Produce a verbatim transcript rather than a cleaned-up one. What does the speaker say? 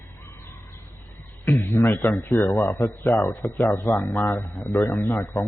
ไม่ต้องเชื่อว่าพระเจ้าพระเจ้าสร้างมาโดยอำนาจของ